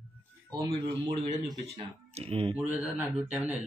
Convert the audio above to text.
ఓ మూడు వీడియోలు చూపించిన. మూడు వీడియోలు నాకు డ్యూటీ టైంలో.